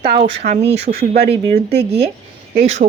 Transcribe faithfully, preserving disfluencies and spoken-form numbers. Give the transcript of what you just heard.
তাও স্বামী শ্বশুরবাড়ির বিরুদ্ধে গিয়ে এই।